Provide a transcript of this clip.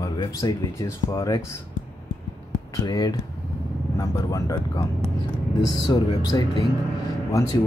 Our website, which is forextrade1.com. This is our website link. Once you